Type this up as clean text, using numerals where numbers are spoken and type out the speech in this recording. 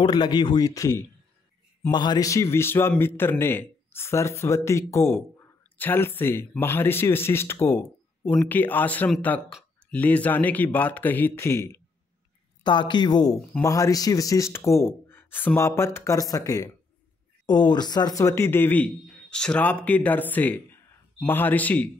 लगी हुई थी। महर्षि विश्वामित्र ने सरस्वती को छल से महर्षि वशिष्ठ को उनके आश्रम तक ले जाने की बात कही थी, ताकि वो महर्षि वशिष्ठ को समाप्त कर सके। और सरस्वती देवी श्राप के डर से महर्षि।